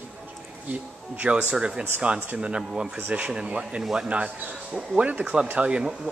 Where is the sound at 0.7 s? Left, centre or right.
Right.